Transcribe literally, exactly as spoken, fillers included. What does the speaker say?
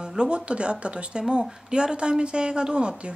ロボットであったとしても、リアルタイム性がどうのっていう。